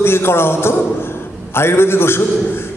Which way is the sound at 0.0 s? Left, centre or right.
Left.